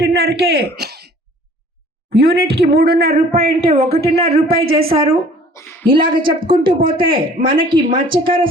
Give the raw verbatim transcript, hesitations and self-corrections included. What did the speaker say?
ఒకటిన్నరకే యూనిట్కి మూడున్నర రూపాయి అంటే ఒకటిన్నర రూపాయి చేశారు. ఇలాగ చెప్పుకుంటూ పోతే మనకి మత్స్యకార.